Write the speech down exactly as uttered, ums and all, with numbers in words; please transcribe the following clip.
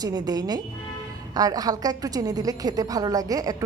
চিনি দেই নেই। আর হালকা একটু চিনি দিলে খেতে ভালো লাগে। একটু।